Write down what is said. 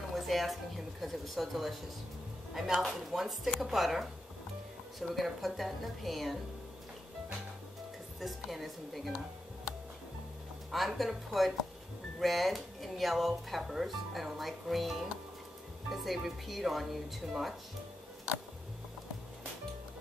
Was asking him because it was so delicious. I melted one stick of butter, so we're going to put that in the pan because this pan isn't big enough. I'm going to put red and yellow peppers. I don't like green because they repeat on you too much.